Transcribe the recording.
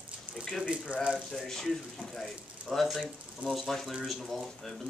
It could be perhaps that his shoes were too tight. But I think the most likely reason of all may have been.